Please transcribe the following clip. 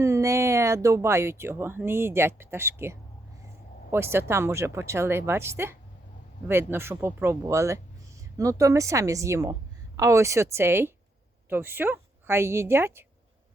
Не довбають його, не їдять пташки. Ось отам уже почали, бачите? Видно, що попробували. Ну, то ми самі з'їмо. А ось оцей, то все, хай їдять.